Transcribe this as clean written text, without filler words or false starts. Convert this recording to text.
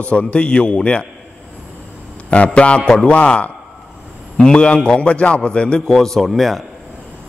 ศลที่อยู่เนี่ย ปรากฏว่า เมืองของพระเจ้าปเสนทิโกศลเนี่ย